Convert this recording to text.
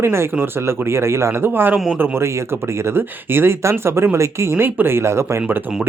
போடிநாயக்கனூர் செல்லக்கூடிய ரயிலானது வாரம் 3 முறை இயக்கப்படுகிறது. இதைத்தான் சபரிமலைக்கு இணைப்பு ரயிலாக பயன்படுத்த முடியும்.